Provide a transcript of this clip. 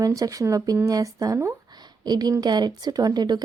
Comment సెక్షన్లో pin చేస్తాను. 18 carrots, 22.